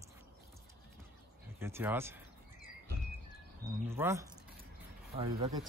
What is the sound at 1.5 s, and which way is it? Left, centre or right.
Speech, centre.